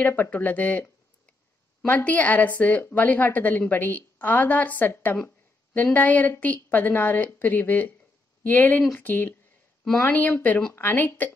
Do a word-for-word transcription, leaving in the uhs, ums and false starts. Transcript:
வெளியிடப்பட்டுள்ளது. மத்திய அரசு வழிகாட்டுதலின்படி ஆதார் சட்டம் இரண்டாயிரத்தி பதினாறு பிரிவு ஏழின் கீழ் மானியம் பெறும் அனைத்து.